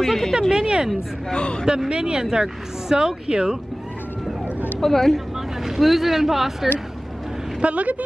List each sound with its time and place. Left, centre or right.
0.0 s speech: centre
0.3 s speech: centre
1.3 s a man's voice: left
1.9 s speech: right
4.7 s speech: centre
5.6 s speech: centre
7.6 s speech: right